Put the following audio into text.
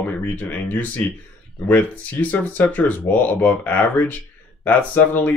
Region, and you see with sea surface temperature is well above average, that's definitely